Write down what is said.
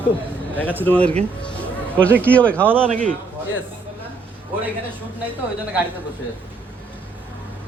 দেখাচ্ছি তোমাদেরকে। কৌশিক, কি হবে, খাওয়া দাওয়া নাকি? ইয়েস, ওর এখানে শুট নাই তো, ওই জন্য গাড়িতে বসে আছে।